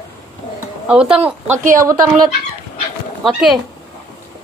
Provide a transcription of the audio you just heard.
Awutang, kaki, awutang let. Kaki.